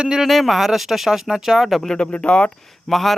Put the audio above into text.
निर्णय महाराष्ट्र शासनाच्या ww.